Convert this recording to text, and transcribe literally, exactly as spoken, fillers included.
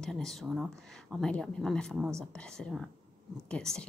A nessuno, o meglio, mia mamma è famosa per essere una che si.